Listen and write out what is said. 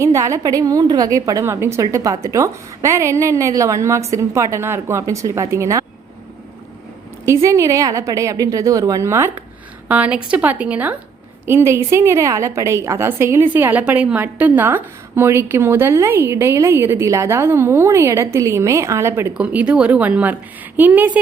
இந்த அளபெடை 3 வகைப்படும் அப்படின்னு சொல்லிட்டு பார்த்துட்டோம். வேற என்னென்ன இதில் 1 மார்க்ஸ் இம்பார்ட்டண்டாக இருக்கும் அப்படின்னு சொல்லி பார்த்தீங்கன்னா, இசை நிறை அளபெடை அப்படின்றது ஒரு 1 மார்க். நெக்ஸ்ட் பார்த்தீங்கன்னா இந்த இசை நிறை அளபெடை, அதாவது செய்யுளிசை அளபெடை மட்டும்தான் மொழிக்கு முதல்ல, இடையில, இறுதியில், அதாவது 3 இடத்துலையுமே அளபெடுக்கும். இது ஒரு 1 மார்க். இன்னிசை